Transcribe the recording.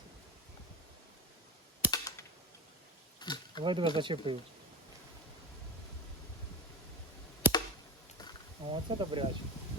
Ледве зачепив. О, це добряче.